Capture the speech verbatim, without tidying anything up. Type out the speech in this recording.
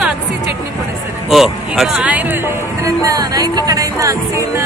ಅಗಸಿ ಚಟ್ನಿ ಪುಡಿ ಸರ್. ಓ ಇದು ಅಗಸಿ. ಆಯುರ್ವೇದ ಇದರಿಂದ ರೈತರ ಕಡೆಯಿಂದ ಅಗಸಿನ.